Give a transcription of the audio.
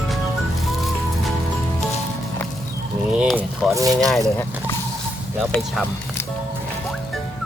นี่ถอนง่าย ๆ เลยฮะ แล้วไปชำ